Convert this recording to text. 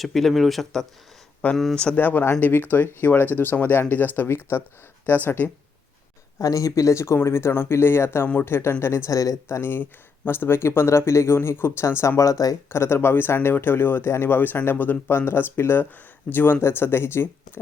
पिलं मिळू शकतात. पण सध्या आपण अंडी विकतोय, हिवाळ्याच्या दिवसामध्ये अंडी जास्त विकतात त्यासाठी. आणि ही पिल्याची कोंबडी मित्रांनो, पिले ही आता मोठे टणटणीत झालेले आहेत आणि मस्तपैकी 15 पिले घेऊन ही खूप छान सांभाळत आहे. खरं तर 22 अंडे ठेवले होते आणि 22 अंड्यामधून 15च पिलं जिवंत आहेत सध्या हिची.